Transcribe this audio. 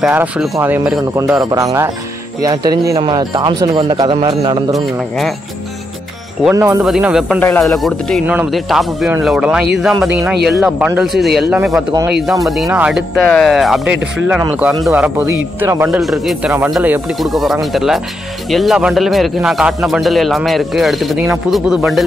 பேராஃபில்லுக்கும் அதே மாதிரி கொண்டு வர போகிறாங்க. இது எனக்கு தெரிஞ்சு நம்ம தாம்சனுக்கு வந்த கதை மாதிரி நடந்துரும்னு நினைக்கிறேன். ஒன்று வந்து பார்த்திங்கன்னா வெப்பன் ரயில் அதில் கொடுத்துட்டு இன்னொன்று பார்த்தீங்கன்னா டாப் பியூனில் விடலாம். இதுதான் பார்த்தீங்கன்னா எல்லா பண்டல்ஸும் இது எல்லாமே பார்த்துக்கோங்க. இதுதான் பார்த்தீங்கன்னா அடுத்த அப்டேட் ஃபுல்லாக நம்மளுக்கு வந்து வரப்போகுது. இத்தனை பண்டல் இருக்குது. இத்தனை பண்டலை எப்படி கொடுக்க போகிறாங்கன்னு தெரில. எல்லா பண்டலுமே இருக்குது. நான் காட்டின பண்டல் எல்லாமே இருக்குது. அடுத்து பார்த்தீங்கன்னா புது புது பண்டல்.